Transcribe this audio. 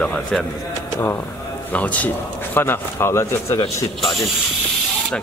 的话这样子，然后气放到好了，就这个气打进去。再。